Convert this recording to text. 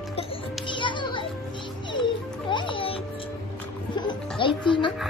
おいしいな。